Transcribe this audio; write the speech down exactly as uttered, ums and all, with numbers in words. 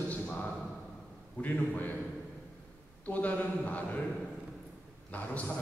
지만 우리는 뭐예요? 또 다른 나를 나로 살아.